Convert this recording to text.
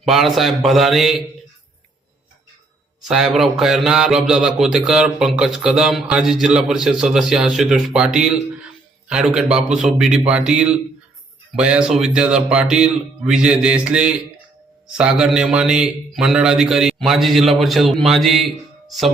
बाळासाहेब भदाने, साहेबराव खैरनार, गुलाबदादा कोतेकर, पंकज कदम, माजी जिल्हा परिषद सदस्य Ashutosh Patil, advocate Bapuso BD Patil, Bhayaso Vidyadhar Patil, Vijay Desale, Sagar Nemane, मंडळाधिकारी, माजी जिल्हा परिषद माजी.